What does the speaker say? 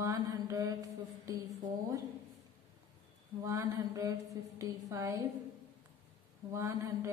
154, 155, 100.